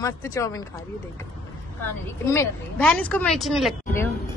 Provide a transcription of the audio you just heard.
मस्त चाउमीन खा रही है देख। बहन इसको मिर्च नहीं लगती।